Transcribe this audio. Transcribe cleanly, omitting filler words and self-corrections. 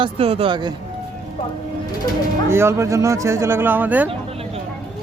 আসতে হতো আগে। এই অল্পের জন্য ছেড়ে চলে গেলো আমাদের।